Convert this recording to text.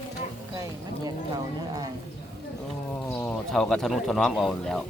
ไข่มันอยากเฒ่าเด้ออ้าย โอ้ เฒ่าก็ทะนุถนอมเอาแล้ว